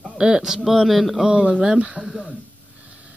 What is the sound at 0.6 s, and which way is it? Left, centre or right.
Speech, centre.